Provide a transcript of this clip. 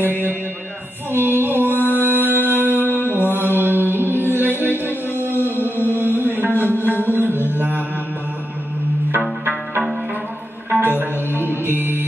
Phong hoa hoàng lấy thơ làm bạn trần kỳ.